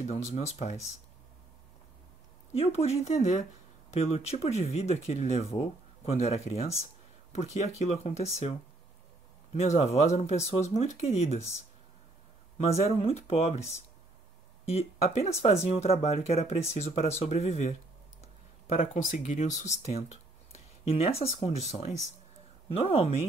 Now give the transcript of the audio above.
Dos meus pais. E eu pude entender, pelo tipo de vida que ele levou quando era criança, por que aquilo aconteceu. Meus avós eram pessoas muito queridas, mas eram muito pobres e apenas faziam o trabalho que era preciso para sobreviver, para conseguirem o sustento. E nessas condições, normalmente